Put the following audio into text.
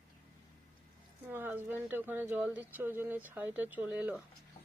আমার হাজব্যান্ড ওখানে জল দিচ্ছে, ওই জন্য ছাইটা চলে এলো।